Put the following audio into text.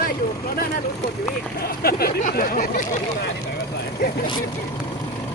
ได้อยู่เราหน้าน่ารู้กดอยู่พี่ ที่ไหนมาใส่